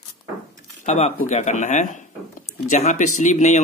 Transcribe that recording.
अब आपको क्या करना है, जहां पे स्लीव नहीं है।